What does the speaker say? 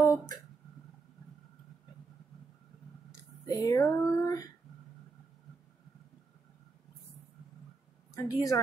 There. And these are